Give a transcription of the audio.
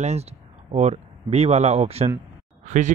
और बी वाला ऑप्शन।